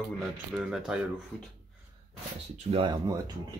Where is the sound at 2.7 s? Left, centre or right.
Right.